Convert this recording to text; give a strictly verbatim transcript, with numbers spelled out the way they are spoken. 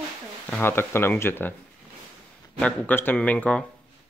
Aha, tak to nemůžete. Tak ukažte miminko.